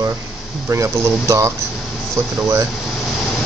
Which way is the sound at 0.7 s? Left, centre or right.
Right.